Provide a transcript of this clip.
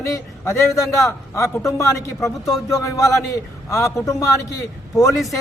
అదేవిధంగా ఆ కుటుంబానికి ప్రభుత్వ ఉద్యోగం ఇవ్వాలని, ఆ కుటుంబానికి పోలీస్.